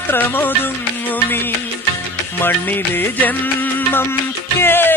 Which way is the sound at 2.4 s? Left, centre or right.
Left.